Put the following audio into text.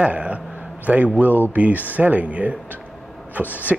They will be selling it for